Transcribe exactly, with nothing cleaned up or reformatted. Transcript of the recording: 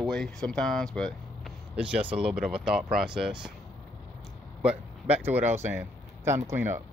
Away sometimes, but it's just a little bit of a thought process. But back to what I was saying, time to clean up.